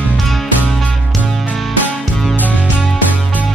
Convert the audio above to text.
(no speech)